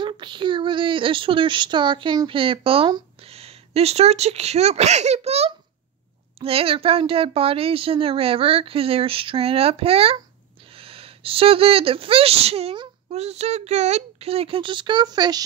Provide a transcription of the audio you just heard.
Up here where they so they're stalking people. They start to kill people. They either found dead bodies in the river because they were stranded up here. So the fishing wasn't so good because they couldn't just go fishing.